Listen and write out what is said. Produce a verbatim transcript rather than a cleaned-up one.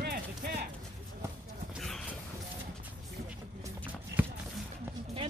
Grant, attack.